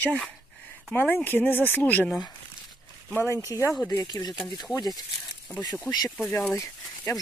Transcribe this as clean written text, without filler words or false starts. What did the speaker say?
Хоча маленькі незаслужено. Маленькі ягоди, які вже там відходять, або що кущик пов'ялий. Я вже